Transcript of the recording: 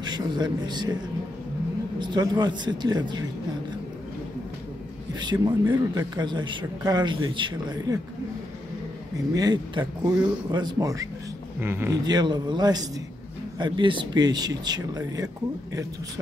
Что за миссия? 120 лет жить надо. И всему миру доказать, что каждый человек имеет такую возможность. И дело власти обеспечить человеку эту.